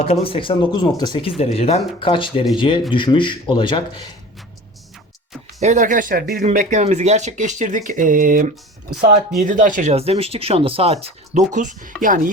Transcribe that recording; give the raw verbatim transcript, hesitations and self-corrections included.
Bakalım seksen dokuz nokta sekiz dereceden kaç dereceye düşmüş olacak. Evet arkadaşlar, bir gün beklememizi gerçekleştirdik. Ee, saat yedide açacağız demiştik. Şu anda saat dokuz. Yani